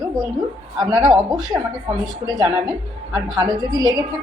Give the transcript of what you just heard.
বন্ধু, আপনারা অবশ্যই আমাকে কমেন্টস করে জানাবেন, আর ভালো যদি লেগে থাকে।